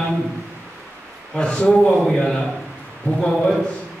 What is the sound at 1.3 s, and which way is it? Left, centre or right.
Speech, centre.